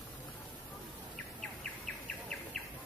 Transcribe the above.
(no speech)